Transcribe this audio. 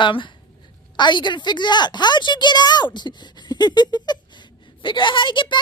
How are you going to figure it out? How'd you get out? Figure out how to get back.